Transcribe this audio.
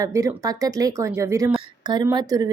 பக்கத்துலேயே கொஞ்சம் கருமாத்தூர்.